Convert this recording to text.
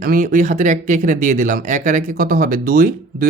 আমি ওই হাতের একটি এখানে দিয়ে দিলাম, এক আর একে কত হবে 2, 2।